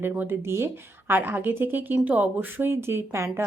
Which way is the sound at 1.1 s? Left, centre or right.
Right.